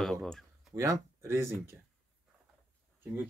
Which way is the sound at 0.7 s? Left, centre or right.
Right.